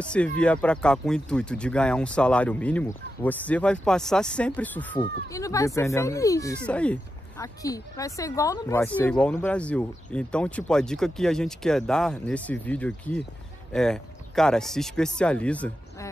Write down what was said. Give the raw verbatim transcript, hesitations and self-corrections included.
Você vier pra cá com o intuito de ganhar um salário mínimo, você vai passar sempre sufoco. E não vai ser feliz. Isso aí. Aqui. Vai ser igual no Brasil. Vai ser igual no Brasil. Então, tipo, a dica que a gente quer dar nesse vídeo aqui é, cara, se especializa. É.